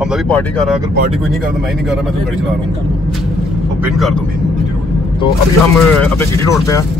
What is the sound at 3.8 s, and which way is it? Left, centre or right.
Speech, centre.